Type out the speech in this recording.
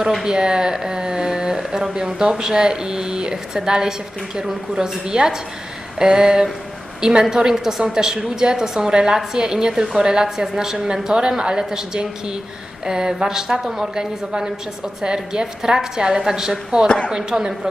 Robię dobrze i chcę dalej się w tym kierunku rozwijać. I mentoring to są też ludzie, to są relacje i nie tylko relacja z naszym mentorem, ale też dzięki warsztatom organizowanym przez OCRG w trakcie, ale także po zakończonym